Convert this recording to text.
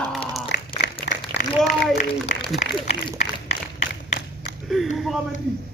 Wayi. Bubaga mɛtiri.